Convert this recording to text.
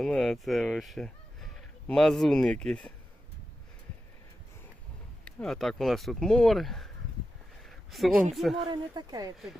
Ну, це вообще мазун якийсь. А так у нас тут море, сонце. Сьогодні море не таке, як тоді.